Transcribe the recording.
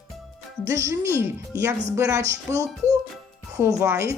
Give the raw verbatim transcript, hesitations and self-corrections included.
Джміль, як збирач пилку, ховається.